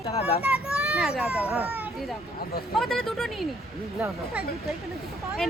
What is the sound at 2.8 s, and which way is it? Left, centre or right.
Speech, centre.